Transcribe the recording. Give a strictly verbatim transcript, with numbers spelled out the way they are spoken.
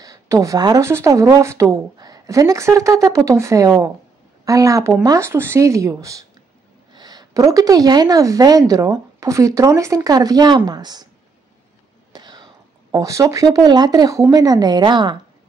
Το βάρος του σταυρού αυτού δεν εξαρτάται από τον Θεό, αλλά από μας τους ίδιους. Πρόκειται για ένα δέντρο που φυτρώνει στην καρδιά μας. Όσο πιο πολλά τρεχούμενα νερά